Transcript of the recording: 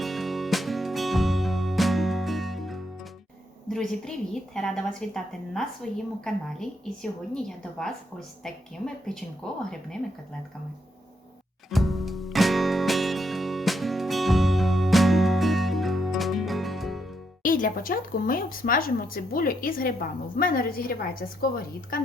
Друзі, привіт! Рада вас вітати на своєму каналі. І сьогодні я до вас ось такими печінково-грибними котлетками. І для початку ми обсмажимо цибулю із грибами. В мене розігрівається сковорідка.